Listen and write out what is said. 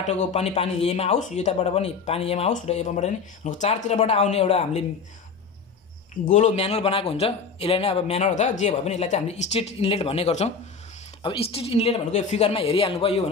बाटोको पनि पानी यहीमा आओस्, यताबाट पनि पानी यहीमा आओस् र यताबाट पनि चारतिरबाट आउने एउटा हामीले गोलो म्यानहोल बनाएको हुन्छ। यसलाई नै अब म्यानहोल अथवा जे भए पनि यसलाई चाहिँ हामीले स्ट्रिट इनलेट भन्ने गर्छौँ। अब स्ट्रिट इनलेट भनेको यो फिगरमा हेरिहाल्नु भयो। यो।